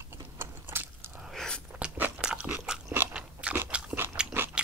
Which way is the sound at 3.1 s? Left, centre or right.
Centre.